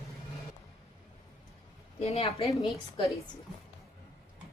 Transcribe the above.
તેને આપણે મિક્સ કરીશું.